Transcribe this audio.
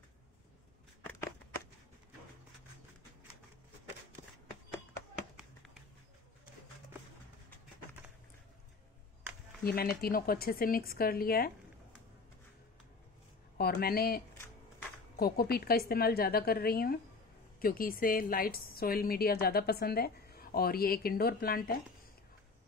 ये मैंने तीनों को अच्छे से मिक्स कर लिया है और मैंने कोकोपीट का इस्तेमाल ज़्यादा कर रही हूँ क्योंकि इसे light soil media ज़्यादा पसंद है और ये एक इंडोर प्लांट है।